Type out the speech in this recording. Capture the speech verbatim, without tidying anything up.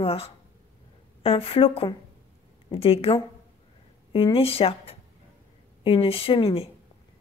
Noir, un flocon, des gants, une écharpe, une cheminée.